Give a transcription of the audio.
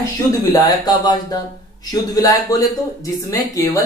शुद्ध विलायक का वाष्प दाब। शुद्ध विलायक बोले तो जिसमें केवल